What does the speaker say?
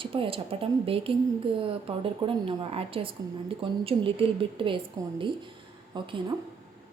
మర్చిపోయా చెప్పటం, baking powder కూడా నేను యాడ్ చేసుకున్నాను అండి. కొంచెం లిటిల్ బిట్ వేసుకోండి, ఓకేనా.